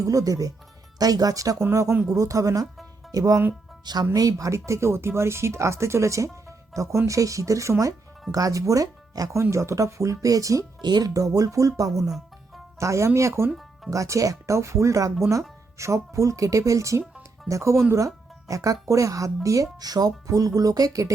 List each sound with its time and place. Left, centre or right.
0.0 s speech: right
0.9 s speech: right
1.7 s speech: right
3.1 s speech: right
8.3 s speech: right
9.4 s speech: right
12.8 s speech: right
13.9 s speech: right
17.9 s speech: right
19.8 s speech: right